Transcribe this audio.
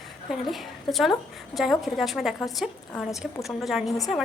Finally. তো চলো যাই হোক, খেতে যাওয়ার সময় দেখা হচ্ছে। আর আজকে প্রচণ্ড জার্নি হয়েছে আমার।